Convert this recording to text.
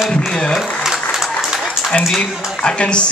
Here, and I can.